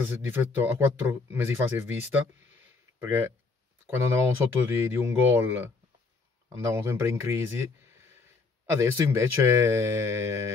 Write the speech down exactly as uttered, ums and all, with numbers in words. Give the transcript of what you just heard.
Rispetto a quattro mesi fa si è vista, perché quando andavamo sotto di, di un gol andavamo sempre in crisi. Adesso invece.